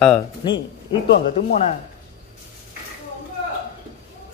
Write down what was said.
Nị ít tuần cái thứ mua này.